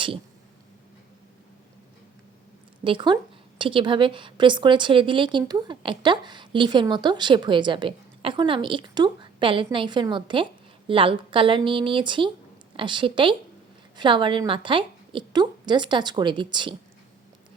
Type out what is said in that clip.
দেখুন, ঠিক এভাবে প্রেস করে ছেড়ে দিলেই কিন্তু একটা লিফের মতো শেপ হয়ে যাবে। এখন আমি একটু প্যালেট নাইফের মধ্যে লাল কালার নিয়ে নিয়েছি আর সেটাই ফ্লাওয়ারের মাথায় একটু জাস্ট টাচ করে দিচ্ছি।